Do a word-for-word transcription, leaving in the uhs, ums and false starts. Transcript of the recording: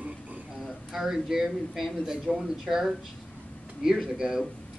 Uh, her and Jeremy and family, they joined the church years ago.